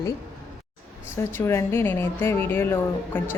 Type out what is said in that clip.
So చూడండి, నేనైతే వీడియోలో కొంచెం.